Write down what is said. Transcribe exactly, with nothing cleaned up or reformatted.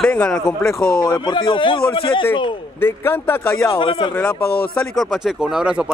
Vengan al complejo deportivo Fútbol siete de Canta Callao. Es el Relámpago Salicor Pacheco. Un abrazo para